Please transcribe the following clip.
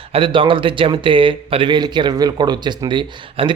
అదే దొంగలు తెచ్చి అమ్మితే 10,000కి 20,000 కూడా వచ్చేస్తుంది. అందుకే.